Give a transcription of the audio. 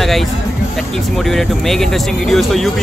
Guys, that keeps me motivated to make interesting videos for you.